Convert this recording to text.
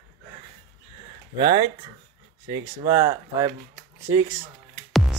Right? 6, 5, 6.